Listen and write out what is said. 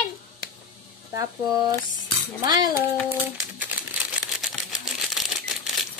Tapos, Milo.